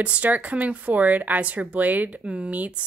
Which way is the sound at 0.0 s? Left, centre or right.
Right.